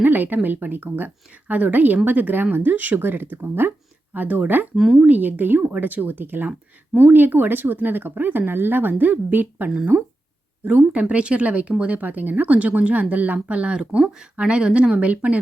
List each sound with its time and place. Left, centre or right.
0.0 s speech: right
4.1 s speech: right
4.7 s speech: centre
5.0 s speech: right
9.6 s speech: right
14.0 s speech: centre
14.3 s speech: right